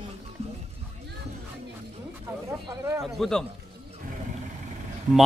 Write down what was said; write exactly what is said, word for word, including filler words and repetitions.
అద్భుతం.